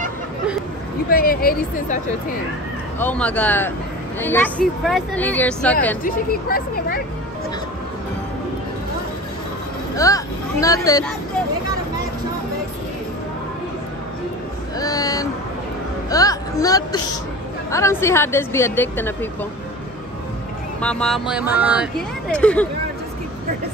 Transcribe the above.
You paying 80 cents out your 10. Oh my God. And I keep pressing it. And you're sucking. Yeah. You should keep pressing it, right? Nothing. They gotta match up, basically. And nothing. I don't see how this be addicting to people. My mama and my aunt. I don't get it. Girl, just keep pressing.